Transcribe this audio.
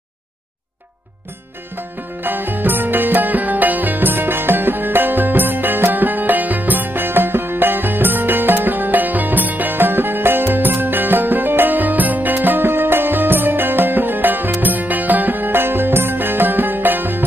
(no speech)